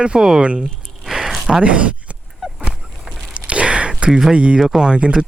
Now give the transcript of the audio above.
Phone. আরে তুই ভাই এইরকম, আমি কিন্তু।